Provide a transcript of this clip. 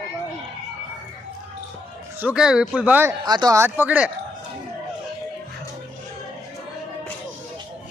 શું કે વિપુલભાઈ, આ તો હાથ પકડે.